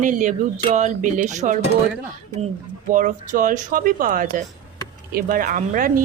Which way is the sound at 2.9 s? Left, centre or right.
Right.